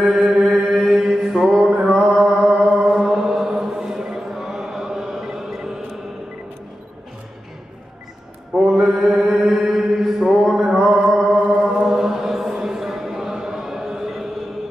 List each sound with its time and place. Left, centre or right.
0.4 s mantra: right
0.7 s mantra: centre
2.7 s chant: centre
8.7 s mantra: centre
9.2 s mantra: centre
9.7 s mantra: centre
11.2 s chant: right
11.6 s chant: centre